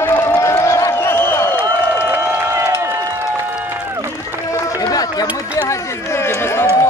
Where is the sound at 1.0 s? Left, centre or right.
Left.